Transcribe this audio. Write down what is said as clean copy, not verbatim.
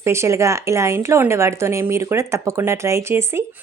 స్పెషల్గా ఇలా ఇంట్లో ఉండే వాటితోనే మీరు కూడా తప్పకుండా ట్రై చేసి.